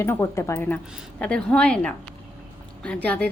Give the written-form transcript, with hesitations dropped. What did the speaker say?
করতে পারে না, তাদের হয় না। আর যাদের